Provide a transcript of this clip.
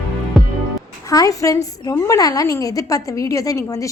Hi friends, ரொம்ப நாளாக நீங்கள் எதிர்பார்த்த வீடியோ தான் இன்றைக்கி வந்து.